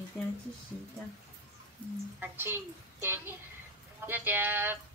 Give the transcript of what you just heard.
Tias tsis siv cas. Tsis, ces yog tias.